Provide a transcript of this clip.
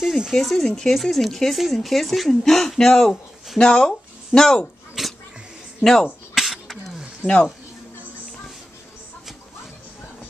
And kisses and kisses and kisses and kisses and no, no, no, no, no.